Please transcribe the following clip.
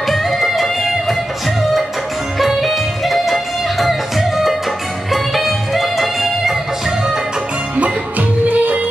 म तिम्रै।